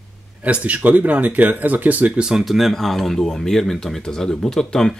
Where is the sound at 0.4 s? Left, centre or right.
Right.